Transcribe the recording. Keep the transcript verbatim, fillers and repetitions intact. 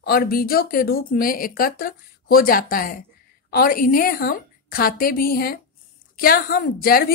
और बीजों के रूप में एकत्र हो जाता है और इन्हें हम खाते भी हैं। क्या हम जड़ भी?